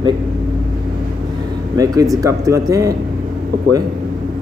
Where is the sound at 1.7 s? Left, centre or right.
Centre.